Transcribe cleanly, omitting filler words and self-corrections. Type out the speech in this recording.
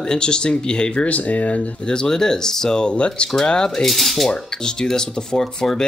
Interesting behaviors, and it is what it is. So let's grab a fork. Just do this with the fork for a bit.